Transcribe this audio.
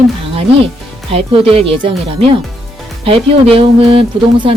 방안이 발표될 예정이라며 발표 내용은 부동산